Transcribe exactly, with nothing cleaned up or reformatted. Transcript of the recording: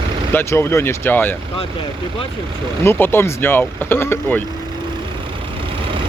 Та чого в льоні ж тягає? Та де, ти бачив що? Ну, потім зняв. Ой.